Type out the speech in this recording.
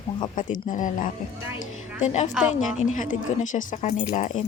Kong kapatid na lalaki. Then after nyan, inihatid ko na siya sa kanila and